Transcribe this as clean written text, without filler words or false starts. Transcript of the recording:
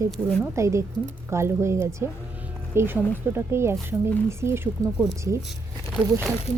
পুরনো, তাই দেখুন কালো হয়ে গেছে। এই সমস্তটাকেই একসঙ্গে মিশিয়ে শুকনো করছি। গোবর সার।